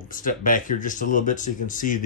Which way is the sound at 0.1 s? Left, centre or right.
Left.